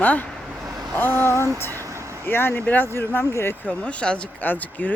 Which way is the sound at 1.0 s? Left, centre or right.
Left.